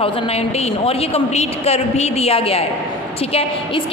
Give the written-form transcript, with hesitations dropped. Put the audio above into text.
2019 और ये कंप्लीट कर भी दिया गया है, ठीक है। इसके।